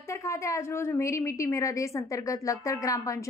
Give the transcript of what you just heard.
લખતર ખાતે આજરોજ મેરી મિટ્ટી મેરા દેશ અંતર્ગત લખતર ગ્રામ પંચાયત.